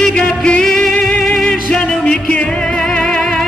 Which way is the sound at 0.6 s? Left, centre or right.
Centre.